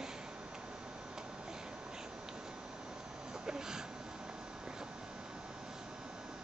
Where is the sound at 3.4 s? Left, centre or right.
Centre.